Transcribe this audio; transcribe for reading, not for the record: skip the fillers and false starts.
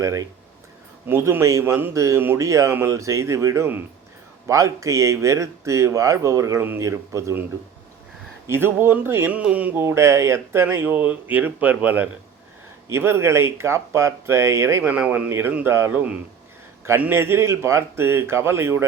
சிலரை முதுமை வந்து முடியாமல் செய்துவிடும். வாழ்க்கையை வெறுத்து வாழ்பவர்களும் இருப்பதுண்டு. இதுபோன்று இன்னும் கூட எத்தனையோ இருப்பர் பலர். இவர்களை காப்பாற்ற இறைவனவன் இருந்தாலும் கண்ணெதிரில் பார்த்து கவலையுடன்.